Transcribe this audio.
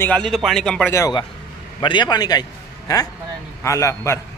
निकाल दी तो पानी कम पड़ गया होगा। भर दिया पानी का ही है? हाँ ला भर।